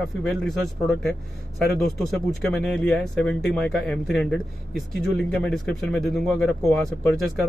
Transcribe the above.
काफ़ी well research product है, सारे दोस्तों से पूछ के मैंने लिया है 70 माई का M300। इसकी जो लिंक है मैं डिस्क्रिप्शन में दे दूंगा, अगर आपको वहाँ से परचेस करना।